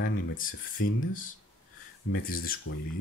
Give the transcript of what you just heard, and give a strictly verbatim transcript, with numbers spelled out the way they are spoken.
Με τις ευθύνες, με τις δυσκολίες.